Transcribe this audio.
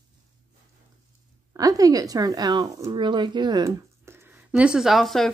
I think it turned out really good. And this is also